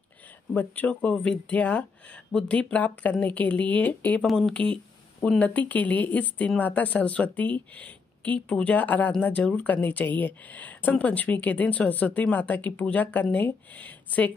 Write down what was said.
बच्चों को विद्या बुद्धि प्राप्त करने के लिए एवं उनकी उन्नति के लिए इस दिन माता सरस्वती की पूजा आराधना जरूर करनी चाहिए। बसंत पंचमी के दिन सरस्वती माता की पूजा करने से।